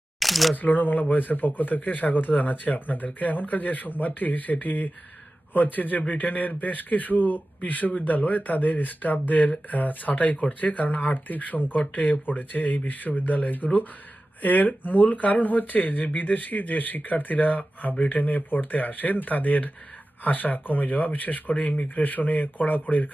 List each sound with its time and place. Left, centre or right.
0.2 s camera: centre
0.5 s a man's voice: left